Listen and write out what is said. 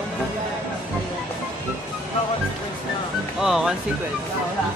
Oh, consequence.